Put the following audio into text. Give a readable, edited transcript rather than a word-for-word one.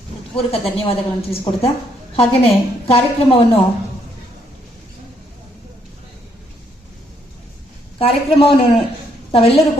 ಹೃತ್ಪೂರ್ವಕ ಧನ್ಯವಾದಗಳನ್ನು ತಿಳಿಸಿಕೊಡ್ತಾ, ಹಾಗೆಯೇ ಕಾರ್ಯಕ್ರಮವನ್ನು ತಾವೆಲ್ಲರೂ.